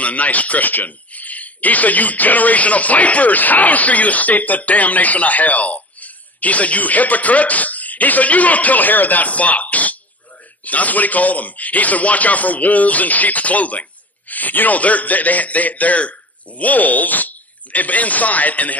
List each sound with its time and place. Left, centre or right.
0.0 s speech: left